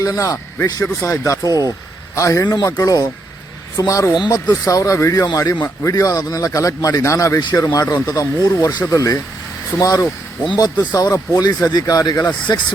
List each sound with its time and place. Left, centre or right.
0.0 s speech: left
1.5 s speech: right
2.1 s speech: left
5.2 s a man's voice: left